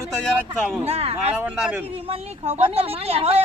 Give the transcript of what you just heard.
તૈયાર જ છું. ના, મારા ના મેલું. વિમલની ખબર તમે કહેવો.